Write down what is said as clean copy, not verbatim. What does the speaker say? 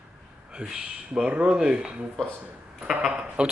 아이씨, 말을 하네. 못 봤어요.